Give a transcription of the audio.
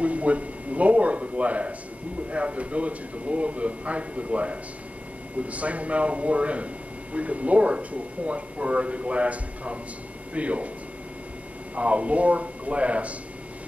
We would lower the glass, if we would have the ability to lower the height of the glass with the same amount of water in it, we could lower it to a point where the glass becomes filled. Our lower glass